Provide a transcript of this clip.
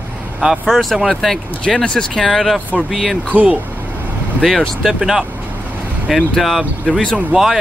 First, I want to thank Genesis Canada for being cool. They are stepping up. And the reason why